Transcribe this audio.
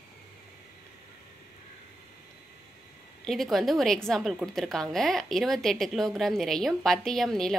இதுக்கு வந்து ஒரு எக்ஸாம்பிள் கொடுத்துருக்காங்க. 28 கிலோகிராம் நிறையும் 10 m நீளம்.